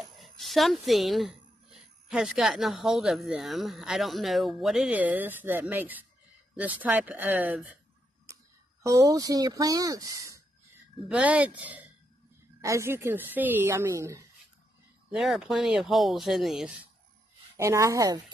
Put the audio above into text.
Something has gotten a hold of them. I don't know what it is that makes this type of holes in your plants, but as you can see, I mean, there are plenty of holes in these. And I have